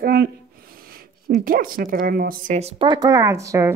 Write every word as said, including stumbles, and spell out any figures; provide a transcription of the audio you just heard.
Con... Mi piacciono però le mosse. Sporco lancio.